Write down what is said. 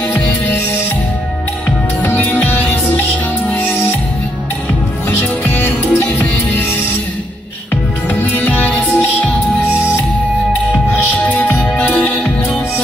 Ver, dominar esse chão. Hoje eu quero te ver, dominar esse chão. Mas pedi para não.